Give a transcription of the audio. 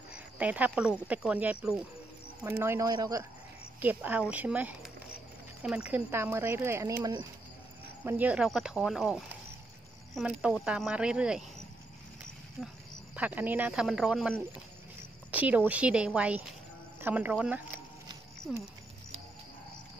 แต่ถ้าปลูกแต่ก่อนยายปลูก มันน้อยๆเราก็เก็บเอาใช่ไหม ให้มันขึ้นตามมาเรื่อยๆอันนี้มันเยอะเราก็ถอนออก ให้มันโตตามมาเรื่อยๆผักอันนี้นะถ้ามันร้อนมัน ชีโดชีเดไว ถ้ามันร้อนนะ